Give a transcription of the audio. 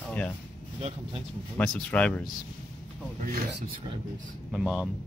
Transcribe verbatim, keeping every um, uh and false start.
Oh. Yeah. You got complaints from who? My subscribers. Who are your subscribers? My mom.